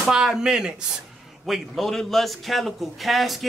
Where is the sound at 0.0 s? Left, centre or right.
Centre.